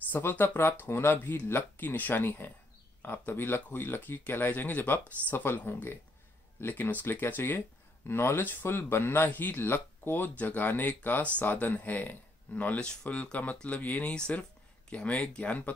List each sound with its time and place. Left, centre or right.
0.1 s speech: left